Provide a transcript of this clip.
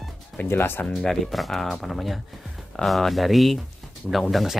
Penjelasan dari apa namanya dari Undang-Undang Kesehatan.